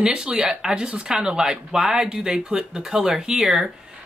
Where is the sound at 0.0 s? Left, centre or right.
Centre.